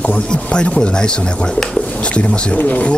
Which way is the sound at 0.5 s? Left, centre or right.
Left.